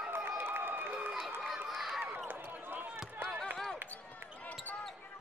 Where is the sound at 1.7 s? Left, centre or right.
Centre.